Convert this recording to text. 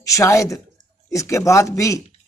शायद इसके बाद भी।